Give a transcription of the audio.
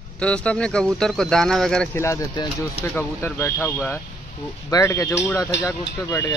तो दोस्तों अपने कबूतर को दाना वगैरह खिला देते हैं। जो उस पर कबूतर बैठा हुआ है वो बैठ गया, जो उड़ा था जाकर उस पर बैठ गया।